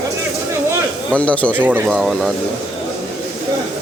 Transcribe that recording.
1516 ભાવ આજનો.